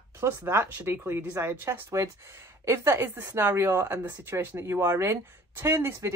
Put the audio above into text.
Plus that should equal your desired chest width. If that is the scenario and the situation that you are in, turn this video